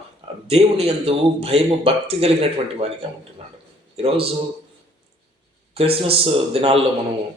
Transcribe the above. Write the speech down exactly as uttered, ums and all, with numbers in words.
దేవుని యందు భయము భక్తి కలిగినటువంటి వానిగా ఉంటున్నాడు. ఈరోజు క్రిస్మస్ దినాల్లో మనము.